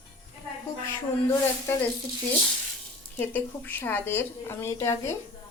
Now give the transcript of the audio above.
খুব সুন্দর একটা রেসিপি, খেতে খুব স্বাদের। আমি এটা আগে